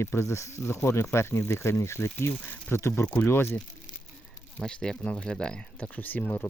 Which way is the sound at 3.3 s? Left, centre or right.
Left.